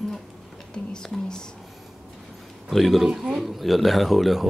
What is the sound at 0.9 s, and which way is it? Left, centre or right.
Speech, centre.